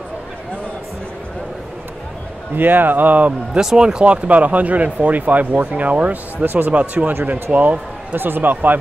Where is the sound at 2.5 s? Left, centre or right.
Right.